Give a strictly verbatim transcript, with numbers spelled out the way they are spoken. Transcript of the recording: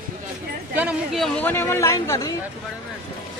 কেন মুখে মুখে এমন লাইন কাটুই?